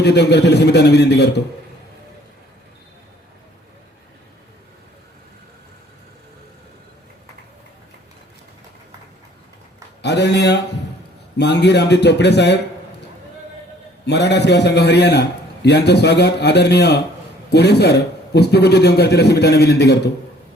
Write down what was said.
देऊन करतील अशी मी त्यांना विनंती करतो. आदरणीय मांगी रामजी चोपडे साहेब, मराठा सेवा संघ हरियाणा यांचं स्वागत आदरणीय कोढे सर पुष्पगुच्छ देऊन करतील अशी मी त्यांना विनंती करतो.